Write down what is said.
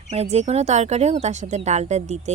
মানে যে কোনো তরকারি হোক তার সাথে ডালটা দিতে।